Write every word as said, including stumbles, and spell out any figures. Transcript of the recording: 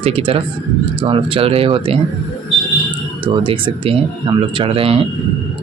की तरफ। तो हम लोग चल रहे होते हैं, तो देख सकते हैं हम लोग चढ़ रहे हैं।